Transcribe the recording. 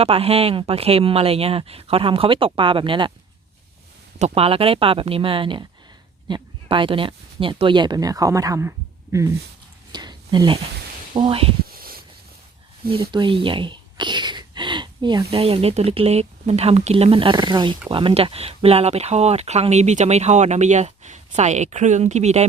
ปลาแห้งปลาเค็มอะไรเงี้ยค่ะเขาทำเขาไปตกปลาแบบนี้แหละ ตกปลาแล้วก็ได้ปลาแบบนี้มาเนี่ย เนี่ยปลาตัวเนี้ย เนี่ยตัวใหญ่แบบเนี้ยเขาเอามาทำ นั่นแหละ โอ้ย มีแต่ตัวใหญ่ ไม่อยากได้อยากได้ตัวเล็กๆ มันทำกินแล้วมันอร่อยกว่า มันจะเวลาเราไปทอด ครั้งนี้บีจะไม่ทอดนะบีจะใส่ไอ้เครื่องที่บีได้